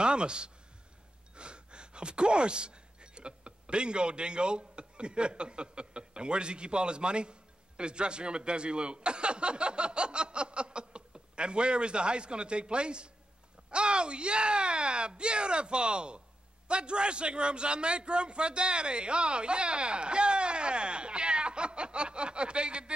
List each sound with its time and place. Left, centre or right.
0.0 s a man's voice: right